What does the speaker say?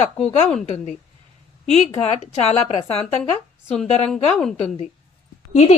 తక్కువగా ఉంటుంది. ఈ ఘాట్ చాలా ప్రశాంతంగా, సుందరంగా ఉంటుంది. ఇది.